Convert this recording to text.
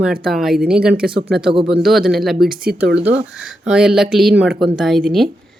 ಮಾಡ್ತಾ ಇದ್ದೀನಿ. ಗಣಕೆ ಸೊಪ್ಪನ್ನ ತೊಗೊಬಂದು ಅದನ್ನೆಲ್ಲ ಬಿಡಿಸಿ ತೊಳೆದು ಎಲ್ಲ ಕ್ಲೀನ್ ಮಾಡ್ಕೊತಾ ಇದ್ದೀನಿ.